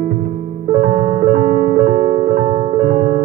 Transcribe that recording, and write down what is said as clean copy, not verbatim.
(no speech)